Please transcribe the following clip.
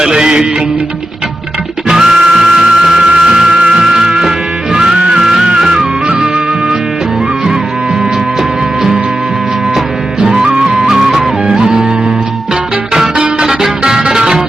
அலைக்கும்.